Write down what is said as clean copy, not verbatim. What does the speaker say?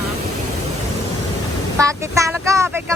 ฝากติดตามแล้วก็เป็นกำ